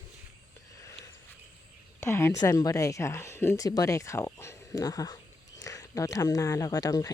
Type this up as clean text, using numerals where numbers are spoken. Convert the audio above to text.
ถ้าหันสั่นบ่ได้ค่ะ มันสิบ่ได้ข้าวนะคะ เราทำนาเราก็ต้อง